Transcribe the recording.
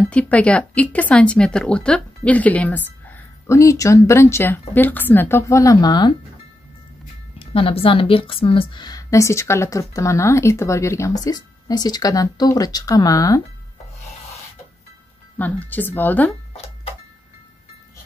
Tepaga 2 santimetr o'tib belgilaymiz. Uning uchun birinchi bel qismini topib olaman. Mana bizani bel qismimiz насечка lar turibdi, mana e'tibor bergan bo'lsangiz, насечка dan to'g'ri chiqaman. Mana chizib oldim.